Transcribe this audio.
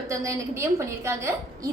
ஒருத்தவங்க எனக்கு டிஎம் பண்ணியிருக்காங்க.